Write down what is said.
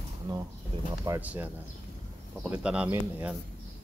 Ano, ito yung mga parts niya na papalitan namin. Ayan.